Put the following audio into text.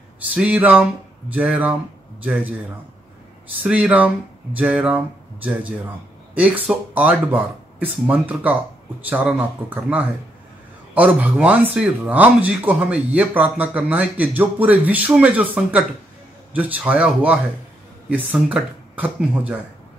श्री राम जय राम जय जय राम, श्री राम जय राम जय जय राम। 108 बार इस मंत्र का उच्चारण आपको करना है। और भगवान श्री राम जी को हमें यह प्रार्थना करना है कि जो पूरे विश्व में जो संकट जो छाया हुआ है, ये संकट खत्म हो जाए।